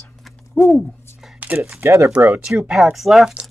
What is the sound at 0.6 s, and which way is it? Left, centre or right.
Speech, left.